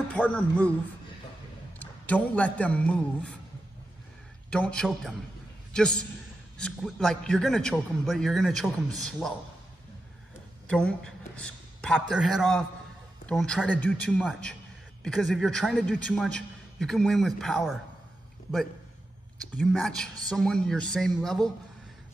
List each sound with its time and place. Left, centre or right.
0.1 s a man's voice: centre
1.8 s a man's voice: centre
4.5 s a man's voice: centre
10.7 s a man's voice: centre
19.5 s a man's voice: centre